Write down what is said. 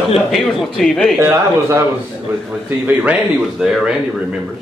He was with TV. And I was with TV. Randy was there. Randy remembers.